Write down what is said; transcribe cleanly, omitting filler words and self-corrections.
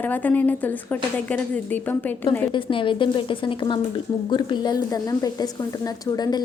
తర్వాత నేను తులసికోట దగ్గర దీపం పెట్టేసి నైవేద్యం పెట్టేసాను. ఇక మా ముగ్గురు పిల్లలు దండం పెట్టేసుకుంటున్నారు చూడండి.